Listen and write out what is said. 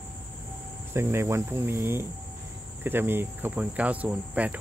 ซึ่งในวันพรุ่งนี้ ก็จะมีขบวน 9086